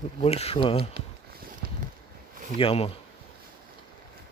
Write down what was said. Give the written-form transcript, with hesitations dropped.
Большая яма.